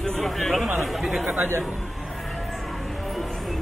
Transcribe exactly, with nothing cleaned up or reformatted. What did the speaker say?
Nyebrangnya mana? Lebih dekat aja.